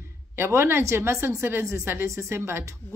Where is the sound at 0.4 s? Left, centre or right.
Right.